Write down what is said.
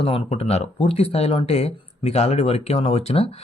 అనుకుంటున్నారు. పూర్తి స్థాయిలో అంటే మీకు ఆల్రెడీ వర్క్ ఏమైనా వచ్చినా.